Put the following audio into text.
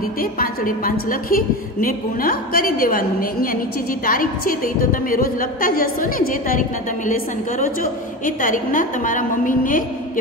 રીતે પાંચડે પાંચ લખી ને પૂર્ણ કરી દેવાનું. ને અહીંયા નીચે જે તારીખ છે તો એ તો તમે રોજ લખતા જ હશો ને, જે તારીખના તમે લેસન કરો છો એ તારીખના તમારા મમ્મીને કે